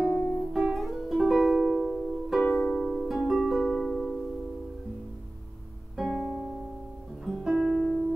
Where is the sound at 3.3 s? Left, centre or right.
Centre.